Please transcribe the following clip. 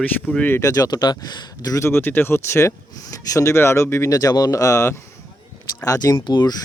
হরিশপুরের এটা যতটা দ্রুত গতিতে হচ্ছে, সন্দ্বীপের আরও বিভিন্ন যেমন আজিমপুর,